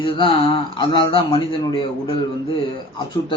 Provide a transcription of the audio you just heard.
இதுதான். அதனால தான் மனிதனுடைய உடல் வந்து அசுத்த.